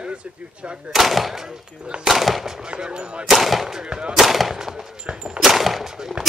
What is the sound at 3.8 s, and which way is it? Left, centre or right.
Speech, right.